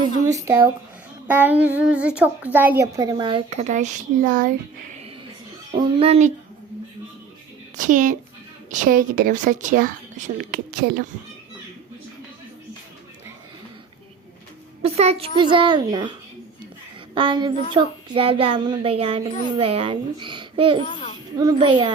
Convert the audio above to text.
Yüzümüz de yok. Ben yüzümüzü çok güzel yaparım arkadaşlar. Ondan için şeye gidelim saçıya. Şunu geçelim. Bu saç güzel mi? Bence bu çok güzel. Ben bunu beğendim. Bunu beğendim. Ve bunu beğendim.